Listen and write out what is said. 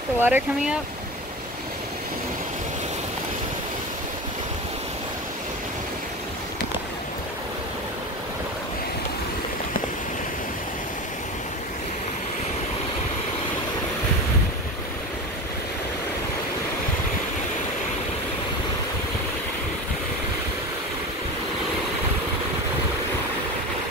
The water coming up?